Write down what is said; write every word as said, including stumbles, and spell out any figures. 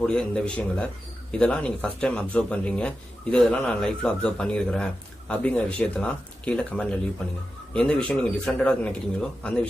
கூடிய இந்த விஷயங்களை இதெல்லாம் நீங்கள் first time observe பண்ணுறீங்க, இது இதெல்லாம் நான் லைஃப்பில் அப்சர்வ் பண்ணியிருக்கிறேன் அப்படிங்கிற விஷயத்தெல்லாம் கீழே கமெண்ட்ல லீவ் பண்ணுங்கள். எந்த விஷயம் நீங்கள் டிஃப்ரெண்ட்டாக நினைக்கிறீங்களோ அந்த விஷயம்.